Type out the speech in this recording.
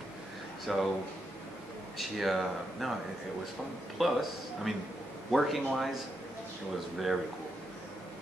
So she, no, it was fun. Plus, I mean, working wise, it was very cool.